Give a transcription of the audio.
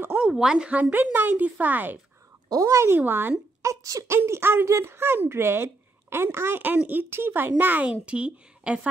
Or 195. O-N-E 1, H-U-N-D-R-E-D 100, N-I-N-E-T-Y 90,